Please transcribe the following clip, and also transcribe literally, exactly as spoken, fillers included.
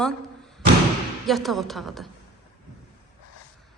Yataq otağıdır.